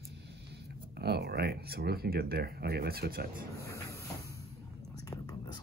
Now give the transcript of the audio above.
All right, so we're looking good there. Okay, let's switch sides. Let's get up on this